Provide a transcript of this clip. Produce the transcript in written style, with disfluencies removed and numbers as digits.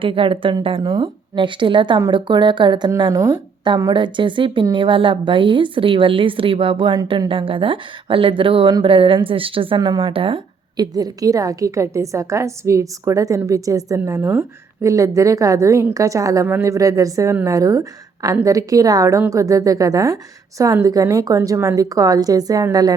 కడుతుంటాను. Next ఇలా తమ్ముడికి కూడా కడుతున్నాను. తమ్ముడు వచ్చేసి పిన్ని వాళ్ళ అబ్బాయి, శ్రీవల్లి శ్రీబాబు అంటుంటాం కదా, వాళ్ళిద్దరు own brother and sisters అన్నమాట. ఇద్దరికి రాఖీ కట్టేశాక స్వీట్స్ కూడా తినిపించేస్తున్నాను. వీళ్ళిద్దరే కాదు, ఇంకా చాలామంది బ్రదర్సే ఉన్నారు. అందరికీ రావడం కుదరదు కదా, సో అందుకని కొంచెం మందికి కాల్ చేసి అండ్ అలా.